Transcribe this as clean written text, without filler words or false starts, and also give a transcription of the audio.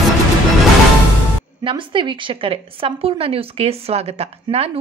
ನಮಸ್ತೆ ವೀಕ್ಷಕರೇ, ಸಂಪೂರ್ಣ ನ್ಯೂಸ್ಗೆ ಸ್ವಾಗತ. ನಾನು.